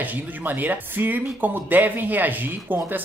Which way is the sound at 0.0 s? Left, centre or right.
Right.